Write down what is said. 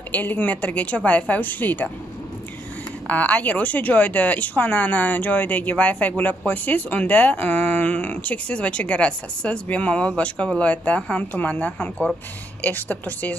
50 metrgacha Wi-Fi ushlaydi. Agar o'sha joyda, ishxonani joyidagi Wi-Fi ulab qo'ysangiz, unda cheksiz va chegarasiz. Siz bemalol boshqa viloyatdan ham, tumandan ham ko'rib, eshitib tursangiz.